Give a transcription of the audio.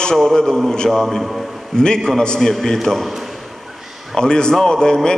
Išao redovno u džamiju. Niko nas nije pitao. Ali je znao da je meni